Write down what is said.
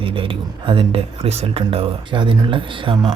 രീതിയിലായിരിക്കും അതിന്റെ റിസൾട്ട് ഉണ്ടാവുക. പക്ഷെ അതിനുള്ള ക്ഷമ.